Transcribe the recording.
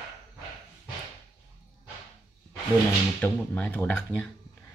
Đôi này một trống một mái thổ đặc nhá.